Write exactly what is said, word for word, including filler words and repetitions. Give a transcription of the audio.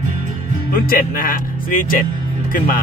รุ่น เจ็ด นะฮะซีรีส์เจ็ดขึ้นมา